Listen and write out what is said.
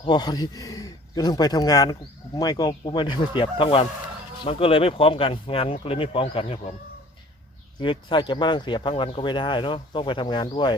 พอที่ ก็ต้องไปทำงานไม่ก็ไม่ได้ไปเสียบทั้งวัน มันก็เลยไม่พร้อมกัน งานมันก็เลยไม่พร้อมกันครับผม คือถ้าจะมานั่งเสียบทั้งวันก็ไม่ได้เนาะต้องไปทำงานด้วย